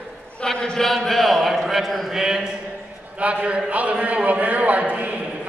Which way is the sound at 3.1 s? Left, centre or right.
Right.